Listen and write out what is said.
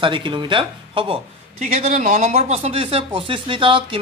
4 kilometre হ'ব। ঠিক সেইদৰে 9 নম্বৰ প্ৰশ্নটো দিছে 25 লিটাৰত।